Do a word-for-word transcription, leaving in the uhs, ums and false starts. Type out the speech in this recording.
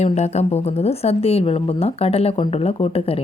ഉണ്ടാക്കാൻ പോകുന്നത് സദ്യയിൽ വിളമ്പുന്ന കടല കൊണ്ടുള്ള കൂട്ടുകറി.